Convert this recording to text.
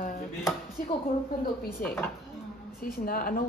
ꯁꯤ ꯀꯣꯀꯣꯔꯨꯞ ꯐꯟꯗꯣꯛꯄꯤꯁꯦ, ꯁꯤꯁꯤꯅ ꯑꯅꯧꯕ꯫